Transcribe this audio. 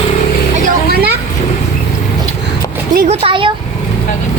Ayoko na. Ligo tayo.